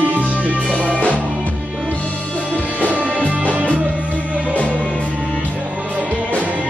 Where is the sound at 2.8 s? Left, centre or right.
Right.